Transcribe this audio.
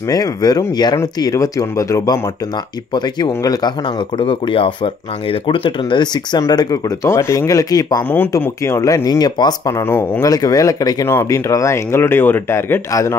வெறும் 229 ரூபாய் மட்டும்தான் இப்போதைக்கு உங்களுக்காக நாங்கள் கொடுக்கக்கூடிய ஆஃபர். நாங்கள் இதை கொடுத்துட்டு இருந்தது 600க்கு கொடுத்தோம். பட் எங்களுக்கு இப்போ அமௌண்ட்டு முக்கியம் இல்லை, நீங்கள் பாஸ் பண்ணணும், உங்களுக்கு வேலை கிடைக்கணும் அப்படின்றதான் எங்களுடைய ஒரு டார்கெட். அதனால.